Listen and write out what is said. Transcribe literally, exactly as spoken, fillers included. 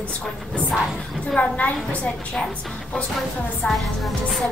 Scoring from the side, with around ninety percent chance, while scoring from the side has around a